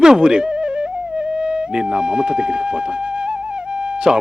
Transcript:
ఊరేగు. నేను నా మమత దగ్గరికి పోతాను.